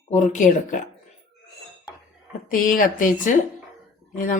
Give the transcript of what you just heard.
കുറുക്കിയെടുക്കാം. തീ കത്തിച്ച് ഇനി.